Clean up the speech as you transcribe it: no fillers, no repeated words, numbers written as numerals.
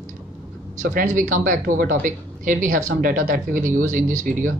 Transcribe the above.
So friends, we come back to our topic. Here we have some data that we will use in this video.